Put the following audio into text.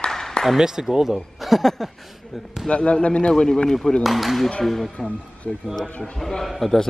I missed the goal though. Let me know when you put it on YouTube, so I can watch it. But that's